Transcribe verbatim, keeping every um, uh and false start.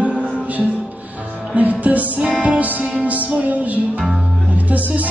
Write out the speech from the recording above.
Nechte si prosím svoje lži, nechte si.